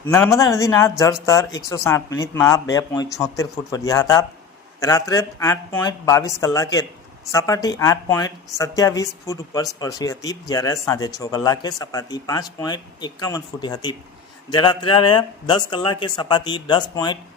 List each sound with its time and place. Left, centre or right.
0.0 s speech: centre